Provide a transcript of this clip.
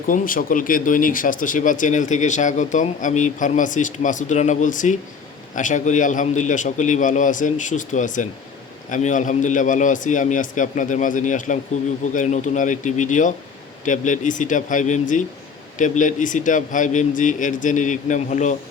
আলাইকুম, সকলকে দৈনিক স্বাস্থ্যসেবা চ্যানেল থেকে স্বাগতম। আমি ফার্মাসিস্ট মাসুদ রানা বলছি। আশা করি আলহামদুলিল্লাহ সকলেই ভালো আছেন, সুস্থ আছেন। আমিও আলহামদুলিল্লাহ ভালো আছি। আমি আজকে আপনাদের মাঝে নিয়ে আসলাম খুবই উপকারী নতুন আরেকটি video, tablet ইসিটা 5 mg। Tablet ইসিটা 5 mg এর জেনেরিক নাম হলো